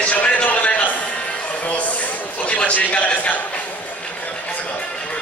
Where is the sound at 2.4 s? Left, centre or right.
Left.